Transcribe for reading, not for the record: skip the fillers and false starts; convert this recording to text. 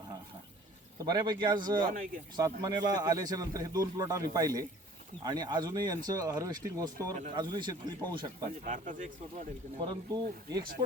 हां, तर बऱ्यापैकी आज सातमानेला आल्याच्या नंतर हे दोन प्लॉट आम्ही पाहिले आणि अजूनही यांचं हार्वेस्टिंग होस्तोवर अजूनही शेतकरी पाहू शकतात. भारताचा एक्सपोर्ट वाढेल का नाही? परंतु एक्सपोर्ट.